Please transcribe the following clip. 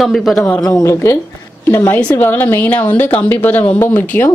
கம்பி பதம் வரணும் உங்களுக்கு. இந்த மைசூர் பாக்கில் மெயினாக வந்து கம்பி பதம் ரொம்ப முக்கியம்.